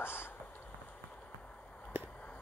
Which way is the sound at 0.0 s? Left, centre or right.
Left.